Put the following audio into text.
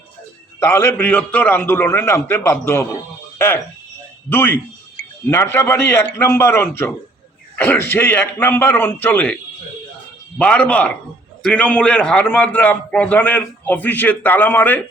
তাহলে বৃহত্তর আন্দোলনে নামতে বাধ্য হব। এক। দুই, নাটাবাড়ি ১ নম্বর অঞ্চল, সেই ১ নম্বর অঞ্চলে বারবার তৃণমূলের হারমাদরা প্রধানের অফিসে তালা মারে।